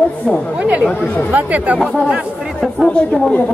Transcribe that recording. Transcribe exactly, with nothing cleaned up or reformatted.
Поняли? Вот это вот наш тридцать. Послухайте моє.